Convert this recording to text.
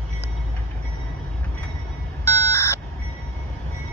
(no speech)